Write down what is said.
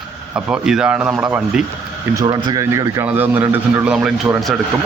അപ്പോൾ ഇതാണ് നമ്മുടെ വണ്ടി. ഇൻഷുറൻസ് കഴിഞ്ഞ് കിടക്കുകയാണത്. 1-2 ദിവസത്തിൻ്റെ ഉള്ളിൽ നമ്മൾ ഇൻഷുറൻസ് എടുക്കും.